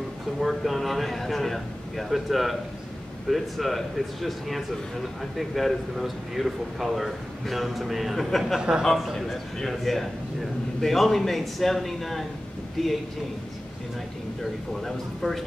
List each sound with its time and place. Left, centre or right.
0.4 s a man's voice: centre
8.5 s speech: centre
8.9 s a man's voice: centre
14.4 s a man's voice: centre